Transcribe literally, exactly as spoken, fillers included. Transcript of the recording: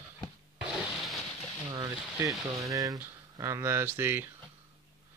And if we keep going in, and there's the